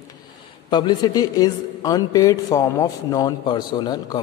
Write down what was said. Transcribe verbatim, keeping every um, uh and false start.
Publicity is unpaid form of non-personal.